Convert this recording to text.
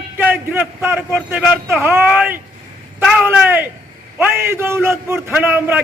গ্রেফতার করতে ব্যর্থ হয়, তাহলে ওই দৌলতপুর থানা আমরা।